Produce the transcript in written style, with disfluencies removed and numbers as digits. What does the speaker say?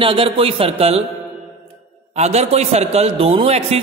अगर कोई सर्कल दोनों एक्सिस।